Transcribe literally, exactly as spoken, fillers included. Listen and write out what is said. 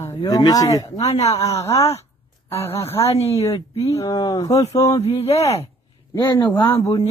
Demek ki- Ngana ağa, ağa khani yotpi, khoson fide, le no.